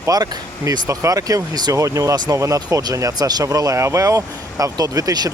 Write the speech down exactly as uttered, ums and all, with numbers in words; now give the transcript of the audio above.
Парк, місто Харків. І сьогодні у нас нове надходження. Це Chevrolet Aveo, авто дві тисячі.